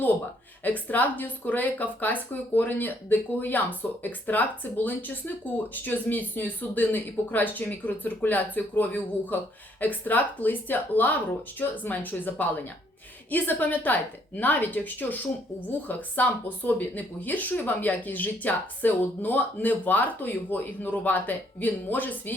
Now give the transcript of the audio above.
Лоба, екстракт діоскореї кавказької корені дикого ямсу, екстракт цибулин чеснику, що зміцнює судини і покращує мікроциркуляцію крові у вухах, екстракт листя лавру, що зменшує запалення. І запам'ятайте, навіть якщо шум у вухах сам по собі не погіршує вам якість життя, все одно не варто його ігнорувати. Він може свідчити